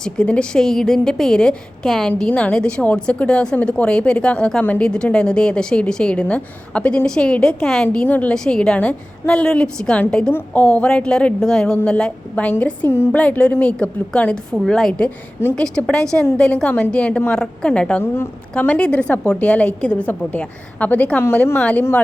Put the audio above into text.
ഇതിന്റെ ഷെയ്ഡിന്റെ പേര് കാൻഡി എന്നാണ്. ഇത് ഷോർട്സ് ഒക്കെ ഇടുന്ന സമയത്ത് കുറേ പേര് കമൻറ്റ് ചെയ്തിട്ടുണ്ടായിരുന്നു ഇത് ഏതാ ഷെയ്ഡെന്ന്. അപ്പോൾ ഇതിന്റെ ഷെയ്ഡ് കാൻഡി എന്നുള്ള ഷെയ്ഡാണ്. നല്ലൊരു ലിപ്സ്റ്റിക്കാണ് കേട്ടോ. ഇതും ഓവറായിട്ടുള്ള റെഡും കാര്യങ്ങളൊന്നുമല്ല, ഭയങ്കര സിമ്പിളായിട്ടുള്ള ഒരു മേക്കപ്പ് ലുക്കാണ് ഇത് ഫുള്ളായിട്ട്. നിങ്ങൾക്ക് ഇഷ്ടപ്പെടാൻ വെച്ചാൽ എന്തായാലും കമൻറ്റ് ചെയ്യാനായിട്ട് മറക്കണ്ട കേട്ടോ. കമൻറ്റ് ചെയ്തിട്ട് സപ്പോർട്ട് ചെയ്യുക, ലൈക്ക് ചെയ്തിട്ട് സപ്പോർട്ട് ചെയ്യുക. അപ്പോൾ ഇത് കമ്മലും മാലയും.